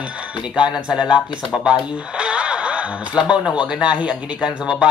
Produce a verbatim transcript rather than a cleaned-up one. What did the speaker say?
Ginikanan sa lalaki sa babae. Uh, mas labaw nang wa ganahi ang ginikanan sa babae.